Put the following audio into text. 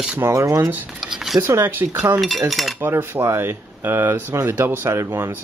Smaller ones. This one actually comes as a butterfly. This is one of the double-sided ones.